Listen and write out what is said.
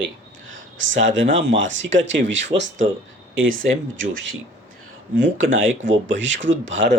साधना मासिकाचे विश्वस्त SM Joshi, Mooknayak व बहिष्कृत भारत.